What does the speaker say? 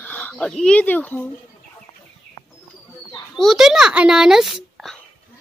और ये देखो, वो तो ना अनानास।